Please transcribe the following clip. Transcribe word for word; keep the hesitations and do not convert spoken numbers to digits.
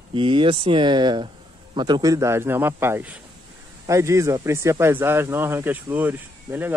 E assim, é uma tranquilidade, né? Uma paz. Aí diz, ó, aprecia a paisagem, não arranque as flores. Bem legal.